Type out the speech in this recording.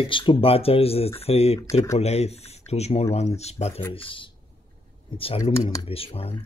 Takes two batteries, the three AAA, two small ones batteries. It's aluminum, this one.